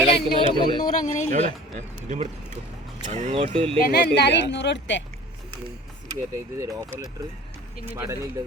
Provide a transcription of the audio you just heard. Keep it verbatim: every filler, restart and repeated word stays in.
അഞ്ഞൂറ് മുന്നൂറ് അങ്ങനെ ഇല്ലേ? അങ്ങോട്ടും ഇല്ല, ഇങ്ങോട്ടും എന്നാ എന്തായാലും ഇല്ല. ഇരുന്നൂറ് കൊടുത്തേ. മറ്റേ ഇത് തരും, ഓഫർ ലെറ്റർ പഠനമില്ല.